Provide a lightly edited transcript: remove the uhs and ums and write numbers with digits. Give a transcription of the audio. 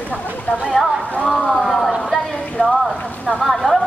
잡고 있다고 해요. 그래서 이 자리를 빌어 잠시나마 여러분.